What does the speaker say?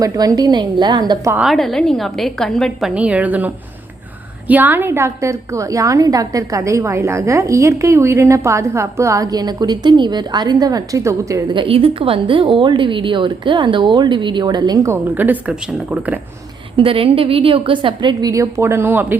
29ல் அந்த பாடலை நீங்கள் அப்படியே கன்வெர்ட் பண்ணி எழுதணும். யானை டாக்டர் கதை வாயிலாக இயற்கை உயிரின பாதுகாப்பு ஆகியன குறித்து நீ அறிந்தவற்றை தொகுத்து எழுதுக. இதுக்கு வந்து ஓல்டு வீடியோ இருக்குது. அந்த ஓல்டு வீடியோட லிங்க் உங்களுக்கு டிஸ்கிரிப்ஷனில் கொடுக்குறேன். இந்த ரெண்டு வீடியோவுக்கு செப்பரேட் வீடியோ போடணும் அப்படின்னு.